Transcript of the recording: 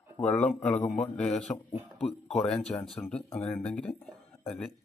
വെള്ളം ഇളകുമ്പോൾ ലേശം ഉപ്പ് കുറയാൻ ചാൻസ് ഉണ്ട്. അങ്ങനെ ഉണ്ടെങ്കിൽ അതിൽ